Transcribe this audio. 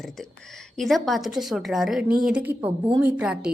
இதை பார்த்துட்டு சொல்கிறாரு, நீ எதுக்கு இப்போ பூமி பிராட்டி